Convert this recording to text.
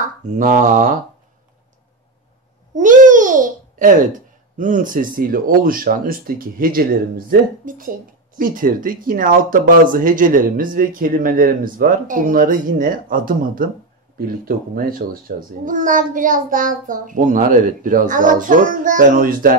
Na. Ni. Evet. N sesiyle oluşan üstteki hecelerimizi bitirdik. Bitirdik. Yine altta bazı hecelerimiz ve kelimelerimiz var. Evet. Bunları yine adım adım birlikte okumaya çalışacağız. Yine. Bunlar biraz daha zor. Bunlar evet biraz Ama daha zor. Ben o yüzden